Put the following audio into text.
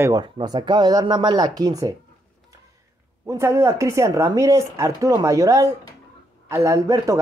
Nos acaba de dar nada más la 15. Un saludo a Cristian Ramírez, Arturo Mayoral, al Alberto.